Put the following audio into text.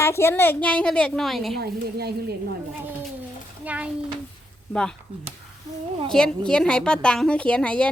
เขียนเลขใหญ่คือเลขน้อยนี่ น้อยเรียกใหญ่คือเรียกน้อยบอก ใหญ่ บ่เขียนให้ป้าตังคือเขียนให้ยาย